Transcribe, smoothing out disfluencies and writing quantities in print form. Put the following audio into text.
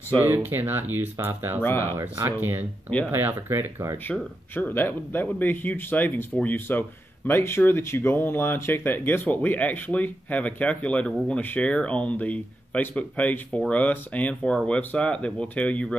So who cannot use $5,000? Right, so, I can. I'm going to pay off a credit card. Sure. That would be a huge savings for you. So make sure that you go online, check that. Guess what? We actually have a calculator we're going to share on the Facebook page for us and for our website that will tell you.